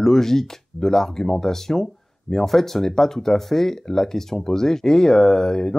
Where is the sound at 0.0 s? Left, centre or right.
Centre.